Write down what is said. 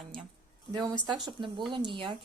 Дивимось так, щоб не було ніяких.